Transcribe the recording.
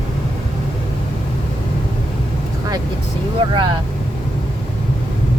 ค่ายกิจศรีวรา